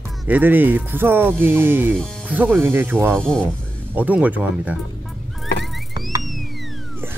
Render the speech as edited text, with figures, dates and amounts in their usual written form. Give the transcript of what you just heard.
얘들이 구석을 굉장히 좋아하고 어두운 걸 좋아합니다.